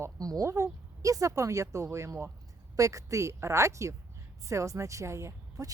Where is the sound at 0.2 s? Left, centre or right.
Right.